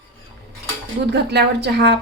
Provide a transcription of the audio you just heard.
दूध घातल्यावर चहा.